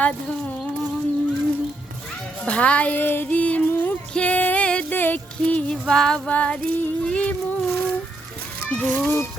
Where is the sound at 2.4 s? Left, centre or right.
Left.